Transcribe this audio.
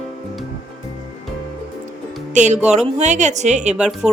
তেল গরম হয়ে গেছে, এবার।